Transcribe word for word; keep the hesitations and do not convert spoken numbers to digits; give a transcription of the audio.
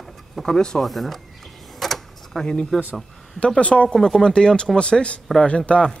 o cabeçote, né? Carrinho de impressão. Então, pessoal, como eu comentei antes com vocês, para a gente tá